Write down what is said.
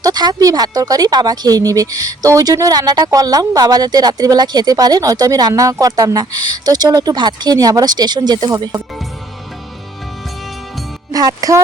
তো থাকবেই, ভাত তরকারি বাবা খেয়ে নেবে। তো ওই জন্য রান্নাটা করলাম, বাবা যাতে রাত্রিবেলা খেতে পারে, নয়তো আমি রান্না করতাম না। তো চলো একটু ভাত খেয়ে নিই, আবারও স্টেশন যেতে হবে। ভাত খাওয়ার।